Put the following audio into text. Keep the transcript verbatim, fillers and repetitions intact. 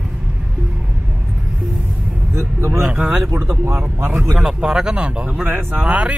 ഇത് നമ്മള് കാല് കൊടുത്ത പറ- പറക്കും. കണ്ടോ, പറക്കുന്നുണ്ടോ? നമ്മുടെ സാധാരണ.